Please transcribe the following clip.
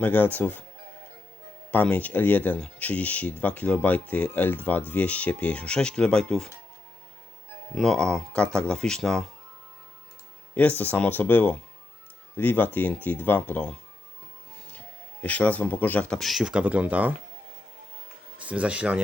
MHz. Pamięć L1 32 KB, L2 256 KB. No a karta graficzna jest to samo, co było. Riva TNT 2 Pro. Jeszcze raz Wam pokażę, jak ta przejściówka wygląda z tym zasilaniem.